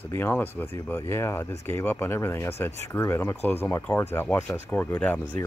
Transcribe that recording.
To be honest with you, but yeah, I just gave up on everything. I said, screw it. I'm going to close all my cards out. Watch that score go down to 0.